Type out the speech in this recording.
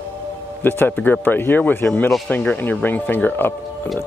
This type of grip right here with your middle finger and your ring finger up on the